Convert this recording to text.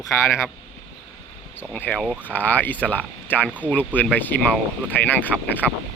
กค้านะครับ สองแถวขาอิสระจานคู่ลูกปืนใบขี้เมารถไถนั่งขับนะครับ